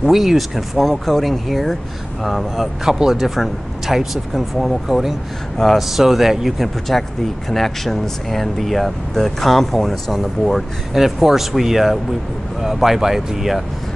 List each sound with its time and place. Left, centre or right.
0.0 s speech: centre
6.9 s speech: centre